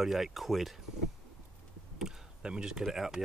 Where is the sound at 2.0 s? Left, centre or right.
Centre.